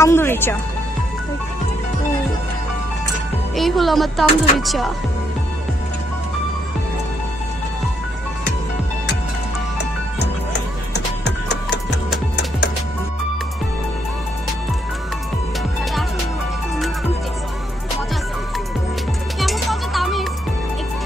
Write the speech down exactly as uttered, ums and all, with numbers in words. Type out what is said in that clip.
তান্দুরি চা। এই হলো আমার তান্দুরি চা।